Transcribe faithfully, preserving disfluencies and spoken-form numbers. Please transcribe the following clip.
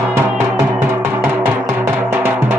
(no speech)